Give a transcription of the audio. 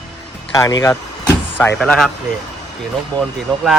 ข้างนี้ก็ใส่ไปแล้วครับนี่ปีกนกบนปีกนกล่าง